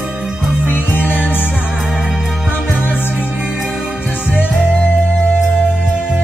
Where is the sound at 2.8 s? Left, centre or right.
Left.